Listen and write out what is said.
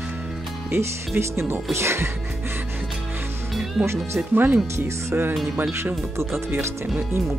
Весь не новый. Можно взять маленький с небольшим вот тут отверстием, им.